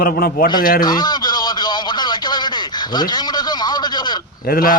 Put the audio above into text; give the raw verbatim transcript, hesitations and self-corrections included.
போனா போட்டது யாரு இது? காணாம போயிட பாத்துக்கோ, அவன் பொண்டாட்டி வைக்கல கட்டி. எது? மாவட்ட செயலர். எதுல?